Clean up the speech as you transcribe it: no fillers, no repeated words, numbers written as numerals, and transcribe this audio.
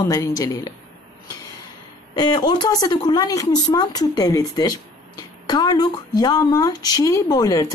Onları inceleyelim. Orta Asya'da kurulan ilk Müslüman Türk devletidir. Karluk, Yağma, Çiğ boyları.